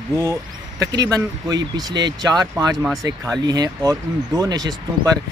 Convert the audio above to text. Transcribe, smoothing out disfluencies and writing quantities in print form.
वो तकरीबन कोई पिछले 4-5 माह से खाली हैं और उन दो नशिस्तों पर।